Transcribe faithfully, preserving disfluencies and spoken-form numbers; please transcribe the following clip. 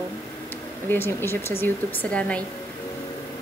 Věřím i, že přes YouTube se dá najít.